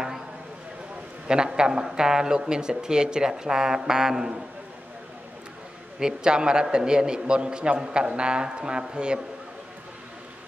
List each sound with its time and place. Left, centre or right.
1.2 s speech: centre
5.9 s a man's voice: centre